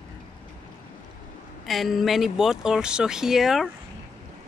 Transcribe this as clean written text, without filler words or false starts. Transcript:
And many boat also here.